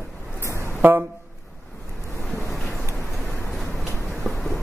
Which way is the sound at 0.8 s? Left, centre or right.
Right.